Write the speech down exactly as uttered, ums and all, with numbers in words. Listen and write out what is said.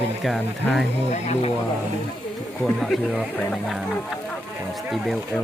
เป็นการถ่ายรูปรวมทุกคนเนาะที่เราไปในงานของสตีเบลเอล.